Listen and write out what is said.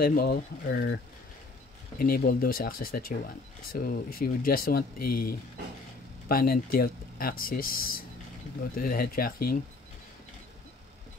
Them all or enable those axes that you want. So if you just want a pan and tilt axis, go to the head tracking.